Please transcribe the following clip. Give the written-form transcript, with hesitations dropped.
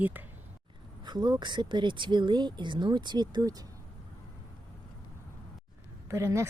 Флокси перецвіли і знов цвітуть. Перенесли.